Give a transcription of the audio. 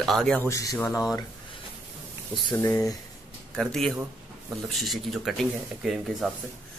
आ गया हो शीशे वाला और उसने कर दिए हो, मतलब शीशे की जो कटिंग है एक्वेरियम के हिसाब से।